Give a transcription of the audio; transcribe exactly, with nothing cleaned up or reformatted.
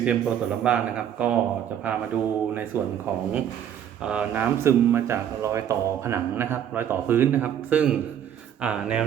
เซียมโปรตรวจรับบ้านนะครับ ก็จะพามาดูในส่วนของ เออน้ำซึมมาจากรอยต่อผนังนะครับ รอยต่อพื้นนะครับ ซึ่ง แนว